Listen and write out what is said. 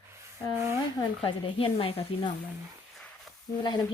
เอ้ยเฮือนข่อยจะได้เฮียนใหม่ค่ะพี่น้องบัดนี้มีเวลาให้น้ำ